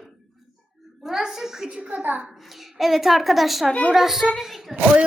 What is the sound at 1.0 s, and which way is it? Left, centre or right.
Speech, centre.